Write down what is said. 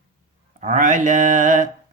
Ala.